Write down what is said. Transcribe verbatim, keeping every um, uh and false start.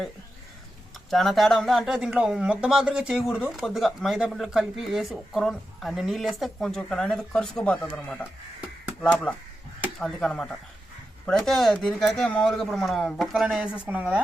చాలా తేడా ఉంది. అంటే దీంట్లో ముద్ద మాదిరిగా చేయకూడదు, కొద్దిగా మైదా పిండిలో కలిపి వేసి ఒక్క రెండు అన్ని నీళ్ళు వేస్తే కొంచెం ఇక్కడ అనేది కరుసుకుపోతుంది అనమాట లోపల, అందుకనమాట. ఇప్పుడైతే దీనికైతే మామూలుగా ఇప్పుడు మనం బొక్కలనే వేసేసుకున్నాం కదా.